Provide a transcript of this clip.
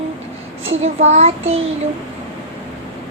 சிறு வார்த்தையிலும்.